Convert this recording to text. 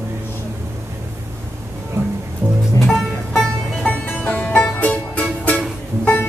(no speech)